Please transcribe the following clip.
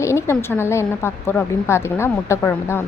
இன்றைக்கி நம்ம சேனலில் என்ன பார்க்க போகிறோம் அப்படின்னு பார்த்தீங்கன்னா, முட்டை குழம்பு தான்.